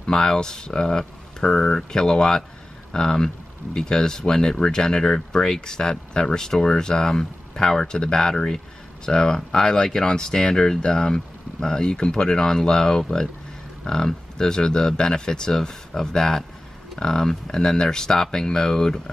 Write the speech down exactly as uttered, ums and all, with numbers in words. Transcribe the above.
Miles uh, per kilowatt, um, because when it regenerative brakes, that, that restores um, power to the battery. So I like it on standard. Um, uh, you can put it on low, but um, those are the benefits of, of that. Um, and then their stopping mode.